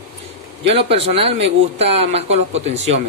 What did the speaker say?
Yo en lo personal me gusta más con los potenciómetros.